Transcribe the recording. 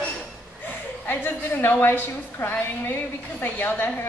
I just didn't know why she was crying. Maybe because I yelled at her.